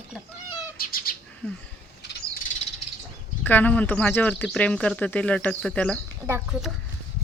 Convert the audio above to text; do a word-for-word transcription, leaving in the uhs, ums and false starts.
कान्हा म्हणतो माझ्यावरती प्रेम करतं ते लटकतं त्याला. दाखवतो.